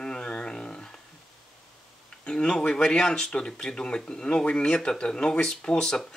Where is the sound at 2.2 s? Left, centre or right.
Left.